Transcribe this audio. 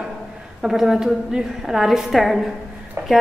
No apartamento era área externa. Que